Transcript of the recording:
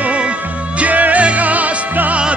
Llega hasta.